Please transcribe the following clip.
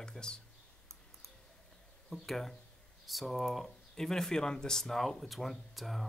Like this. Okay, so even if we run this now, it won't.